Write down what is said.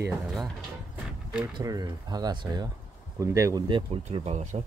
에다가 볼트를 박아서요. 군데군데 볼트를 박아서.